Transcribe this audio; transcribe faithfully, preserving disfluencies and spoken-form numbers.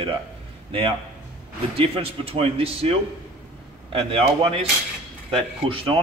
Now, the difference between this seal and the old one is that pushed on.